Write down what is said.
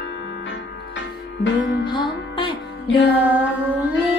หนึ่งพร้อมไปโด